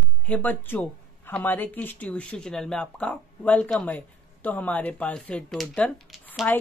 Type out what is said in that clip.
हे बच्चों, हमारे किस TV show channel में आपका welcome है। तो हमारे पास है टोटल 5।